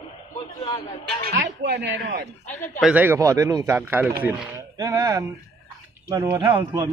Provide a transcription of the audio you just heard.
บ่เชื่อกันได้ ขายกว่าแน่นอน ไปไสก็พ้อแต่ลุงศักดิ์ขายลูกชิ้น เนี่ยนะ มนุษย์เฮาท่วม